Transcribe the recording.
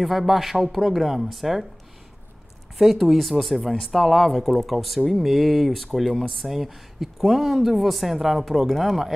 E vai baixar o programa, certo? Feito isso, você vai instalar, vai colocar o seu e-mail, escolher uma senha e quando você entrar no programa,